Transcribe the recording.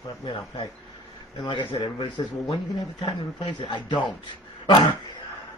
But, you know, hey. And like I said, everybody says, well, when are you going to have the time to replace it? I don't.